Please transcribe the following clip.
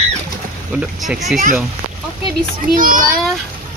Udah seksis dong. Oke, bismillah.